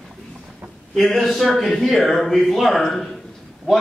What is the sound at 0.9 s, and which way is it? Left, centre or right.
A man's voice, centre.